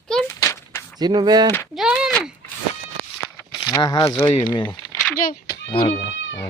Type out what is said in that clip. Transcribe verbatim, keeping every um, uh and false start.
કોણ? ચીનુબેન. જો મામા. હા હા, જોયું મેં. જો. હા હા.